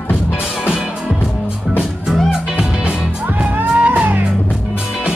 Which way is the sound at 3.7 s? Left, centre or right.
Right.